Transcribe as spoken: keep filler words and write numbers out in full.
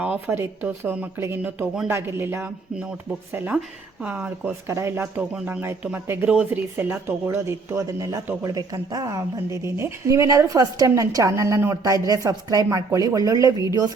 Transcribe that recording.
Offer ಇತ್ತು. So ಮಕ್ಕಳಿಗೆ ಇನ್ನೂ ತೊಗೊಂಡಾಗಿರಲಿಲ್ಲ ನೋಟ್ ಬುಕ್ಸ್ ಎಲ್ಲ, ಆ, ಅದಕ್ಕೋಸ್ಕರ ಎಲ್ಲ ತೊಗೊಂಡಂಗಾಯಿತು. ಮತ್ತು ಗ್ರೋಸರೀಸ್ ಎಲ್ಲ ತೊಗೊಳೋದಿತ್ತು, ಅದನ್ನೆಲ್ಲ ತೊಗೊಳ್ಬೇಕಂತ ಬಂದಿದ್ದೀನಿ. ನೀವೇನಾದರೂ ಫಸ್ಟ್ ಟೈಮ್ ನನ್ನ ಚಾನಲ್ನ ನೋಡ್ತಾ ಇದ್ದರೆ ಸಬ್ಸ್ಕ್ರೈಬ್ ಮಾಡ್ಕೊಳ್ಳಿ. ಒಳ್ಳೊಳ್ಳೆ ವೀಡಿಯೋಸ್.